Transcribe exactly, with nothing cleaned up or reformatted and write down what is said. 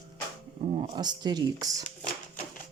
О, Астерікс.